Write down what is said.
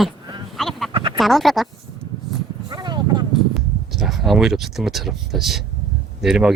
알겠습니다. 자, 몸 풀었고. 자, 아무 일 없었던 것처럼 다시 내리막.